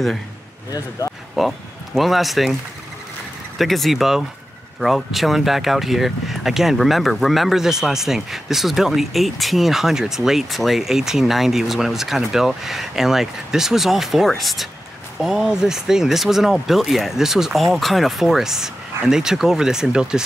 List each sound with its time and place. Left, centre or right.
0.7 s speech: left
1.4 s speech: centre
3.5 s speech: centre